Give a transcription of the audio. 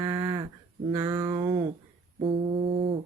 เงา ปู